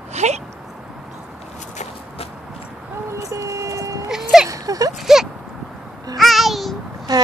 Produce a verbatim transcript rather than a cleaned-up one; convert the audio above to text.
Hei.